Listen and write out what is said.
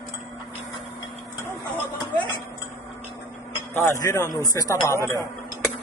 Tá rodando bem? Tá girando o sexta base ali, ó.